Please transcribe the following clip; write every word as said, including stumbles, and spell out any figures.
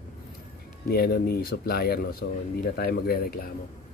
ni ano ni supplier, no. So hindi na tayo magrereklamo.